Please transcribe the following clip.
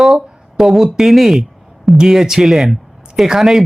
তবু তিনি গিয়েছিলেন। এখানেই।